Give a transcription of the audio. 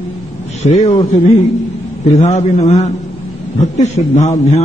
શ્રેયોર્થભિ ત્રિધાભી નમઃ ભક્તિ શ્રદ્ધાભ્યામ.